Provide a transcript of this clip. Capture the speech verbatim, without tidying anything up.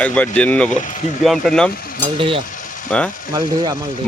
একবার জেনে নেবো, কি গ্রামটার নাম? মালধিয়া। হ্যাঁ, মালধিয়া, মালধিয়া।